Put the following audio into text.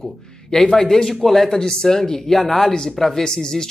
E aí vai desde coleta de sangue e análise para ver se existe